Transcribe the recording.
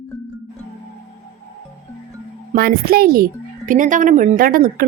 മനസ്സിലായില്ലേ? പിന്നെന്താ അങ്ങനെ മിണ്ടാണ്ട് നിൽക്കണ?